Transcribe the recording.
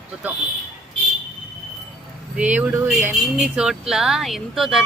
అద్భుతం. దేవుడు అన్ని చోట్ల ఎంతో.